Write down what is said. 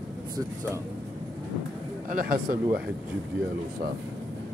ب6، على حسب الواحد الجيب ديالو صافي.